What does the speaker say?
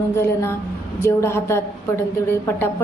झालं ना, जेवढं हातात पडेल तेवढे पटापट.